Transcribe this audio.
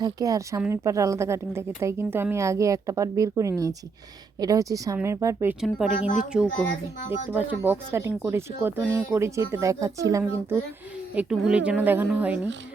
থাকে আর সামনের পার্ট আলাদা কাটিং থাকে, তাই কিন্তু আমি আগে একটা পার্ট বের করে নিয়েছি। এটা হচ্ছে সামনের পার্ট, পেছন পার্টে কিন্তু চৌকো হবে। দেখতে পাচ্ছ বক্স কাটিং করেছি, কত নিয়ে করেছি এটা দেখাচ্ছিলাম, কিন্তু একটু ভুলের জন্য দেখানো হয়নি।